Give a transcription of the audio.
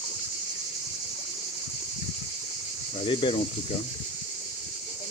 Elle est belle en tout cas.